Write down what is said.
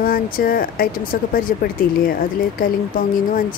വാങ്ങിച്ച ഐറ്റംസൊക്കെ പരിചയപ്പെടുത്തിയില്ലേ, അതിൽ കലിംപോങ്ങിൽ നിന്ന് വാങ്ങിച്ച.